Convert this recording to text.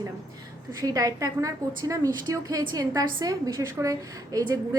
তো সেই ডায়েটটা এখন আর করছি না। মিষ্টিও খেয়েছি এন্তারসে, বিশেষ করে এই যে গুড়ের।